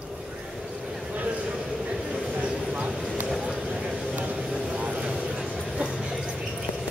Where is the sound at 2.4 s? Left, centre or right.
Right.